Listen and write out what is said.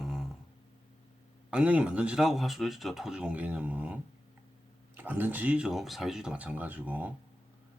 악령이 만든 지라고 할 수도 있죠. 토지공개념은 만든 지죠. 사회주의도 마찬가지고.